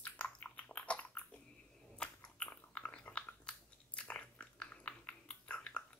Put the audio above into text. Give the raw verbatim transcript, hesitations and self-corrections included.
(no speech)